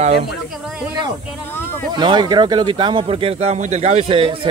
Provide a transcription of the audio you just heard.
No, y creo que lo quitamos porque estaba muy delgado y se